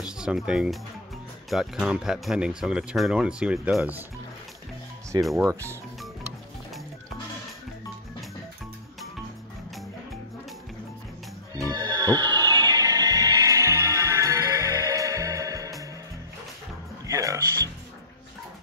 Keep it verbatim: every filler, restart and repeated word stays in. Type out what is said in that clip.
Something dot com pat pending. So I'm gonna turn it on and see what it does. See if it works. Mm. Oh. Yes.